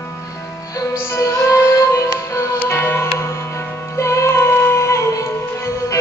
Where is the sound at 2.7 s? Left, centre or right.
Left.